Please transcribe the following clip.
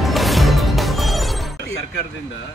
ಸರ್ಕಾರದಿಂದ.